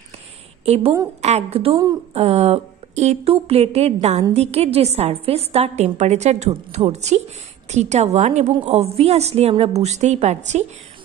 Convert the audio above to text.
এবং একদম A2 প্লেটের ডান দিকের যে সারফেস, তার টেম্পারেচার ধরছি থিটা 1। এবং অবভিয়াসলি আমরা বুঝতেই পারছি।